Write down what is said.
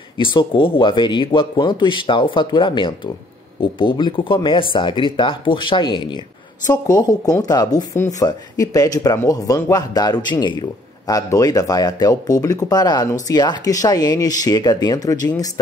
E Socorro averigua quanto está o faturamento. O público começa a gritar por Cheyenne. Socorro conta a bufunfa e pede para Morvan guardar o dinheiro. A doida vai até o público para anunciar que Cheyenne chega dentro de instantes.